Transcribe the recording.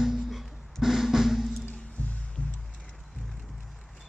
(no speech)